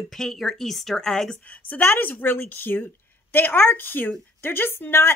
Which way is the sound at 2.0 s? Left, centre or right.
Left.